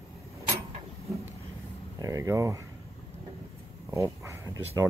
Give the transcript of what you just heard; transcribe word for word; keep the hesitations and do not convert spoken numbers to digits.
There we go. Oh, I just noticed.